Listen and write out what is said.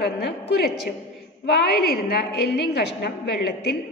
തുറന്ന് കുരച്ചു. വായിലിരുന്ന എല്ലിൻ കഷ്ണം വെള്ളത്തിൽ.